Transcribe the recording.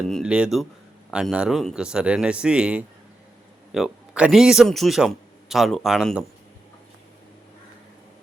లేదు అన్నారు. ఇంకా సరే అనేసి కనీసం చూసాం చాలు ఆనందం.